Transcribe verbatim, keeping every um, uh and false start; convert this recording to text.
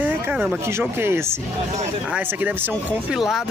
É, caramba, que jogo que é esse? Ah, esse aqui deve ser um compilado.